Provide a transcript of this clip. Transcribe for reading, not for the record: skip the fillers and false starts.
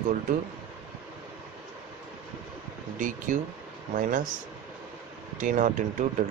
Equal to dq minus T naught into del.